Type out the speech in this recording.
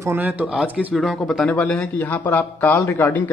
Phone है। तो आज की इस वीडियो में आपको बताने वाले हैं कि यहाँ पर आप कॉल रिकॉर्डिंग।